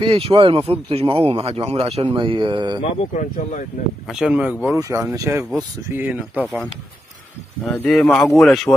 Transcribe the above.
في شوية المفروض تجمعوهم يا حاج محمود عشان ما بكره ان شاء الله يتنقل، عشان ما يكبروش يعني. أنا شايف بص في هنا طبعا دي معقولة شوية.